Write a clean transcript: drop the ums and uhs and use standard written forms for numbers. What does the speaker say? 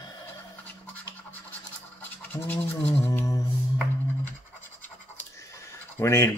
We need